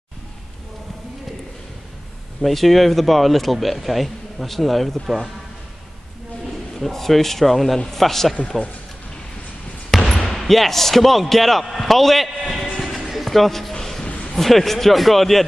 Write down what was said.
Make sure you're over the bar a little bit, okay? Nice and low over the bar. Put it through strong and then fast second pull. Yes, come on, get up. Hold it. Go on. Go on, yeah.